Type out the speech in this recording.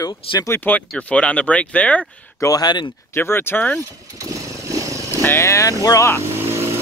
Simply put your foot on the brake there, go ahead and give her a turn, and we're off.